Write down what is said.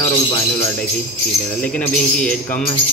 और अल्बाइनो लाडे की फीमेल है, लेकिन अभी इनकी एज कम है।